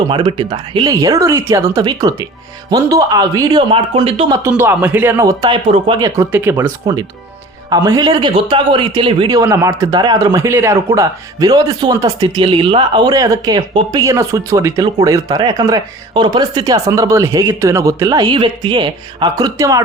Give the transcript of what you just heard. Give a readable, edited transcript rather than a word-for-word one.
ಮಾಡಿಬಿಟ್ಟಿದ್ದಾರೆ. ಇಲ್ಲಿ ಎರಡು ರೀತಿಯಾದಂಥ ವಿಕೃತಿ. ಒಂದು ಆ ವಿಡಿಯೋ ಮಾಡಿಕೊಂಡಿದ್ದು, ಮತ್ತೊಂದು ಆ ಮಹಿಳೆಯರನ್ನ ಒತ್ತಾಯಪೂರ್ವಕವಾಗಿ ಆ ಕೃತ್ಯಕ್ಕೆ ಬಳಸಿಕೊಂಡಿದ್ದು. ಆ ಮಹಿಳೆಯರಿಗೆ ಗೊತ್ತಾಗುವ ರೀತಿಯಲ್ಲಿ ವಿಡಿಯೋವನ್ನು ಮಾಡ್ತಿದ್ದಾರೆ. ಆದರೆ ಮಹಿಳೆಯರು ಯಾರು ಕೂಡ ವಿರೋಧಿಸುವಂಥ ಸ್ಥಿತಿಯಲ್ಲಿ ಇಲ್ಲ. ಅವರೇ ಅದಕ್ಕೆ ಒಪ್ಪಿಗೆಯನ್ನು ಸೂಚಿಸುವ ರೀತಿಯಲ್ಲೂ ಕೂಡ ಇರ್ತಾರೆ. ಯಾಕಂದ್ರೆ ಅವರ ಪರಿಸ್ಥಿತಿ ಆ ಸಂದರ್ಭದಲ್ಲಿ ಹೇಗಿತ್ತು ಏನೋ ಗೊತ್ತಿಲ್ಲ. ಈ ವ್ಯಕ್ತಿಯೇ ಆ ಕೃತ್ಯ.